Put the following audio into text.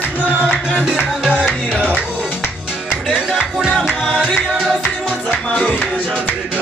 Vakandirangarirawo. Kudenga kuna Mwari anosimudza maoko.